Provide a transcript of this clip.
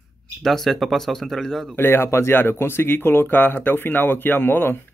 Dá certo para passar o centralizador. Olha aí, rapaziada, eu consegui colocar até o final aqui a mola, ó.